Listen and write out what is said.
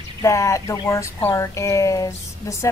That the worst part is the